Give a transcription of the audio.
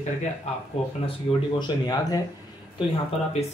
करके आपको अपना COD question याद है तो यहाँ पर आप इस।